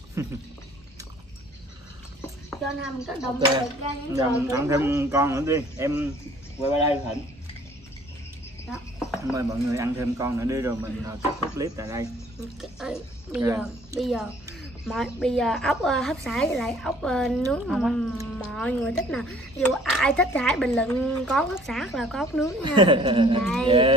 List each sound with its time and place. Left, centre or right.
0.2 s speech: centre
2.5 s speech: centre
8.6 s speech: centre
22.6 s speech: centre
23.4 s speech: centre